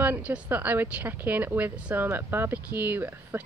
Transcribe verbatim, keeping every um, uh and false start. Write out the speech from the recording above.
Just thought I would check in with some barbecue footage.